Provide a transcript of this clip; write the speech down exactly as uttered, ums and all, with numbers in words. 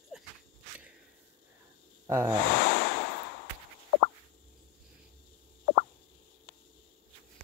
Uh.